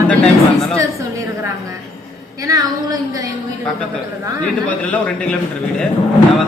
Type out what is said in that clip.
எந்த டைம் இருந்தாலும் சிஸ்டர் சொல்லியிருக்கிறாங்க. ஏன்னா அவங்களும் இங்க எங்க வீட்டு பக்கத்துல தான். வீட்டு பக்கத்துல ஒரு 2 கிலோமீட்டர் வீடு. நான்.